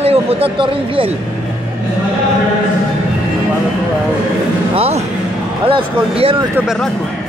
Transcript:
Digo, puta torre infiel. ¿Ah? Ahora escondieron estos berracos.